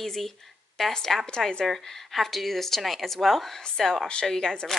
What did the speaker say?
Easy, best appetizer. Have to do this tonight as well, so I'll show you guys around.